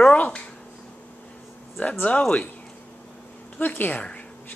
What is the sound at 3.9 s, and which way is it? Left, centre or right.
Speech, left.